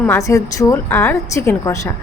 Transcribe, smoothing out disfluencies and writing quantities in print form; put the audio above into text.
মাছের ঝোল আর চিকেন কষা।